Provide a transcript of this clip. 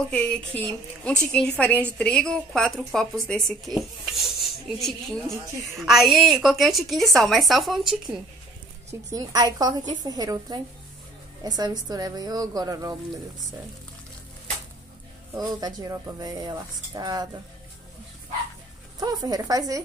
Coloquei aqui um tiquinho de farinha de trigo, 4 copos desse aqui. Um tiquinho. Aí, coloquei um tiquinho de sal, mas sal foi um tiquinho. Tiquinho. Aí coloca aqui, Ferreira, o trem. Essa mistureba aí, ô gororó, meu Deus do céu. Ô, gadiropa velha lascada. Toma, Ferreira, faz aí.